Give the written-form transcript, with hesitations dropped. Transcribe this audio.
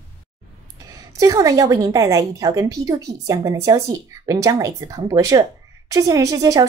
最后呢，要为您带来一条跟 P2P 相关的消息，文章来自彭博社。知情人士介绍。